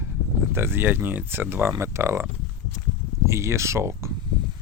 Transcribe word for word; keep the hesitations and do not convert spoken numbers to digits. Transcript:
Де з'єднуються два метала. І є шовк.